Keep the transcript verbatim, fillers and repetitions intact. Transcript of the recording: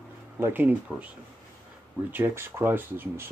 like any person, rejects Christ as Messiah,